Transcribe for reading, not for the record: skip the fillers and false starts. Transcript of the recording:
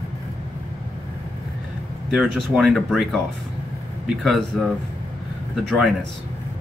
They're just wanting to break off because of the dryness.